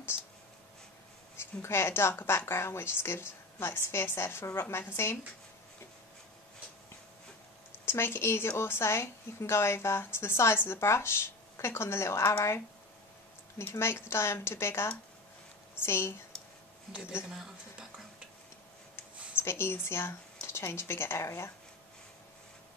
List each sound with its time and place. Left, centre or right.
0.1 s writing: left
1.3 s a woman's voice: left
7.8 s a woman's voice: left
13.7 s a woman's voice: left
17.3 s speech: centre
19.4 s speech: left